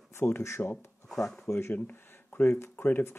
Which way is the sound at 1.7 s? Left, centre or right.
Left.